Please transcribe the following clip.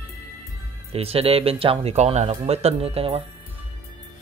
Thì CD bên trong thì con nào nó cũng mới tinh đấy các bác.